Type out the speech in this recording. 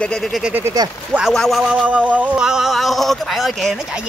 Kìa. Wow, wow, wow, wow, wow, wow, wow, các bạn ơi kìa, nó chạy.